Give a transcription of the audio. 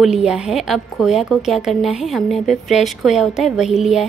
लिया है। अब खोया को क्या करना है, हमने यहाँ पे फ्रेश खोया होता है वही लिया है।